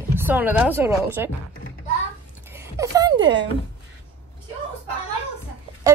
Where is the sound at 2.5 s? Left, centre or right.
Centre.